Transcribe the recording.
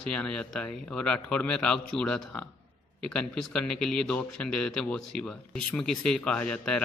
से जाना जाता है और राठौड़ में राव चूड़ा था। ये कंफ्यूज करने के लिए दो ऑप्शन दे देते हैं बहुत सी बार। भीष्म किसे कहा जाता है?